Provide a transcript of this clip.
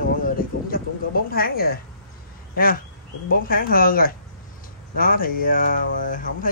Mọi người thì cũng chắc cũng có 4 tháng rồi nha, cũng 4 tháng hơn rồi. Đó thì không thấy.